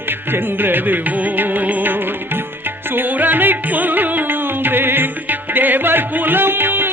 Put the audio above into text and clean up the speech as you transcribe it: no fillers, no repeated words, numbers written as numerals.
சென்றது ஓ. சூரனை கொன்று தேவர் குலம்.